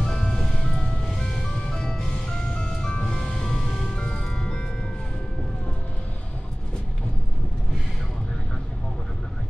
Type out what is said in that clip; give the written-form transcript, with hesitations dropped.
でも、信号ご利用ください。